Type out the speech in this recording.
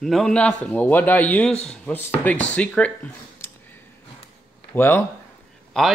No nothing. Well, what did I use? What's the big secret? Well, I